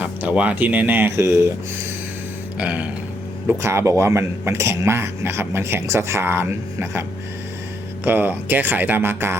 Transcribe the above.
แต่ว่าที่แน่ ๆ คือ ลูกค้าบอกว่ามันแข็งมากนะครับ มันแข็งสถานนะครับ ก็แก้ไขตามอาการ